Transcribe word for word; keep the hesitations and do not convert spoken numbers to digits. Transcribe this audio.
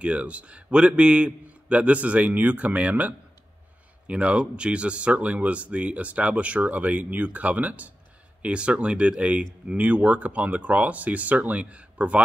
Gives? Would it be that this is a new commandment? You know, Jesus certainly was the establisher of a new covenant. He certainly did a new work upon the cross. He certainly provided